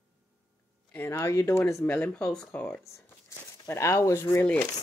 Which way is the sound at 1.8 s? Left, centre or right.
Centre.